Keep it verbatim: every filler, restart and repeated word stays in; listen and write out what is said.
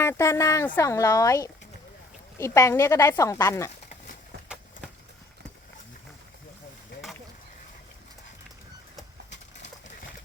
ถ้านั่งสองร้อย อีแปลงเนี้ยก็ได้สองตันอะ